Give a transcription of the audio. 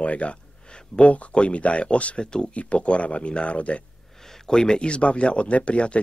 Mojega, Bog koji mi daje osvetu i pokorava mi narode, koji me izbavlja od neprijatelja.